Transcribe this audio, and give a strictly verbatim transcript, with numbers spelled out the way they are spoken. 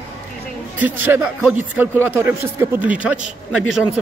Czy trzeba chodzić z kalkulatorem, wszystko podliczać na bieżąco?